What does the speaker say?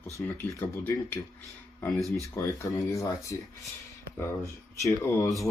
На кілька будинків, а не з міської каналізації. Чи з.